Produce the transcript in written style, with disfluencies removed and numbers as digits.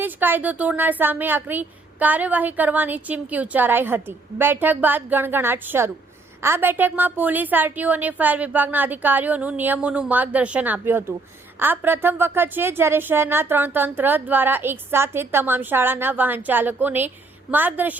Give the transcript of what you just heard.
જ કાયદો તોડનાર સામે આકરી કાર્યવાહી કરવાની ચીમકી ઉચ્ચારાઈ હતી. બેઠક બાદ ગણગણાટ શરૂ. આ બેઠકમાં પોલીસ, આરટીઓ અને ફાયર વિભાગના અધિકારીઓનું નિયમોનું માર્ગદર્શન આપ્યું હતું. આ પ્રથમ વખત છે જ્યારે શહેરના ત્રણ તંત્ર દ્વારા એક સાથે તમામ શાળાના વાહન ચાલકોને માર્ગદર્શન.